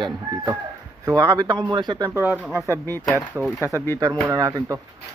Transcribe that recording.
Yan, dito. So kakabitan ko muna siya temporary ng submeter. So isa-submeter muna natin to.